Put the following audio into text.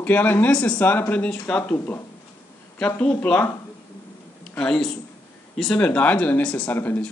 Porque ela é necessária para identificar a tupla. Porque a tupla... Ah, isso. Isso é verdade, ela é necessária para identificar.